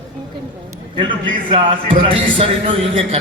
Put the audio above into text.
ಎಲ್ಲರೂ ಪ್ಲೀಸ್. ಪ್ರತಿ ಸರಿನೂ ಹೀಗೆ.